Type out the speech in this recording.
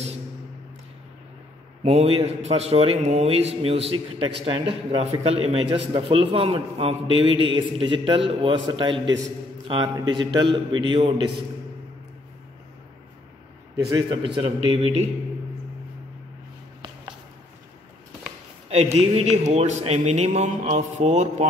Movie for storing movies, music, text and graphical images. The full form of DVD is Digital Versatile Disc or Digital Video Disc. This is the picture of DVD. A DVD holds a minimum of 4.